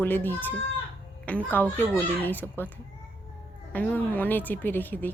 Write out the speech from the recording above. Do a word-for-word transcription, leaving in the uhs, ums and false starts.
বলে দিয়েছে, আমি কাউকে বলিনি এইসব কথা, আমি ওর মনে চেপে রেখে দিই।